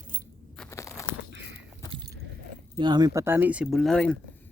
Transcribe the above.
Yung aming patani, sibol na rin.